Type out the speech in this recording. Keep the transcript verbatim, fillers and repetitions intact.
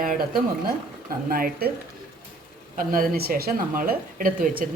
എല്ലായിടത്തും ഒന്ന് നന്നായിട്ട് വന്നതിന് ശേഷം നമ്മൾ എടുത്തു വെച്ചിരുന്ന.